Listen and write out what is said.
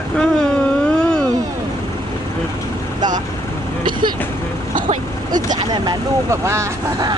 อืม เหรอ โอ้ย อึจ๋าเนี่ยแม่ลูกแบบว่า